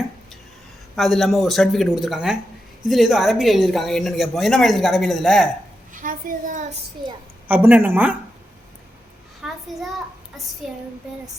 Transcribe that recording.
அது இல்லாமல் ஒரு சர்டிஃபிகேட் கொடுத்துருக்காங்க. இதில் ஏதோ அரபியில் எழுதியிருக்காங்க, என்னென்னு கேட்போம். என்னம்மா எழுதியிருக்கா அரபியில் இதில்? ஹாஃபிஸா அஸ்ஃபியா. அப்படின்னா என்னம்மா? ஹாஃபிஸா அஸ்ஃபியா, என் பேர்.